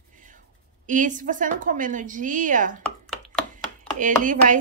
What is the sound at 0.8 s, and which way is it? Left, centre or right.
Speech, right.